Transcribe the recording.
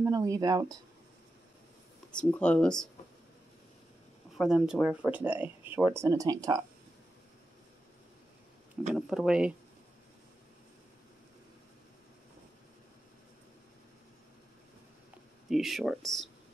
I'm going to leave out some clothes for them to wear for today. Shorts and a tank top. I'm going to put away these shorts.